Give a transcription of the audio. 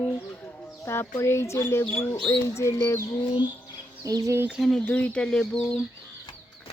তারপরে এই যে লেবু, এই যে লেবু, এই যে এইখানে দুইটা লেবু।